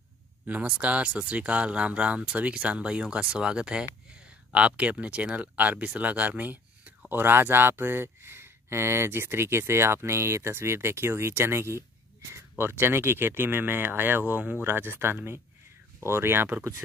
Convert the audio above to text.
नमस्कार, सत श्री अकाल, राम राम। सभी किसान भाइयों का स्वागत है आपके अपने चैनल आरबी सलाहकार में। और आज आप जिस तरीके से आपने ये तस्वीर देखी होगी चने की, और चने की खेती में मैं आया हुआ हूँ राजस्थान में। और यहाँ पर कुछ।